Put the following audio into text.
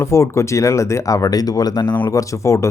Fort കൊച്ചിയിലുള്ളത്. അവിടെ ഇതുപോലെ തന്നെ നമ്മൾ കുറച്ച് ഫോട്ടോസ്.